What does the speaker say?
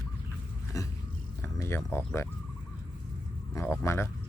ไม่ยอมออกด้วย เอาออกมาแล้ว